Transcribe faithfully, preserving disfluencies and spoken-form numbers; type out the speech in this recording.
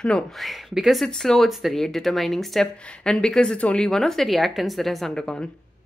No, because it's slow, it's the rate determining step, and because it's only one of the reactants that has undergone.